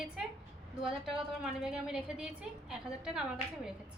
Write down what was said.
2000 টাকা তোমার মানিব্যাগে আমি রেখে দিয়েছি, 1000 টাকা আমার কাছে আমি রেখেছি।